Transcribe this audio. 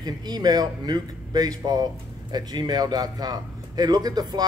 You can email nukebaseball@gmail.com. Hey, look at the